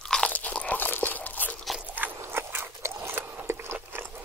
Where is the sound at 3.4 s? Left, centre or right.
Right.